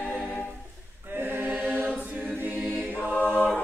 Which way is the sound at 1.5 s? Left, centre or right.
Right.